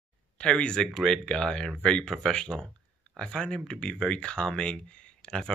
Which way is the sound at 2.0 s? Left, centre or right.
Left.